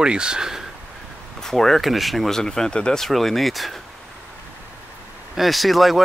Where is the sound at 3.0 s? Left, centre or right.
Centre.